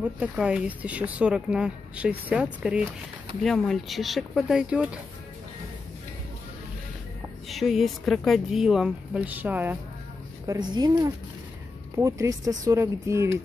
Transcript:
Вот такая есть еще 40 на 60, скорее для мальчишек подойдет. Еще есть с крокодилом большая корзина по 349.